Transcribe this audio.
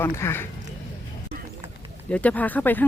ก่อนค่ะ เดี๋ยวจะพาเข้าไปข้าง